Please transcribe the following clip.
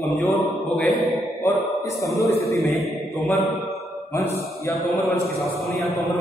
कमजोर हो गए और इस कमजोर स्थिति में तोमर वंश या तोमर वंश के शासकों ने या तोमर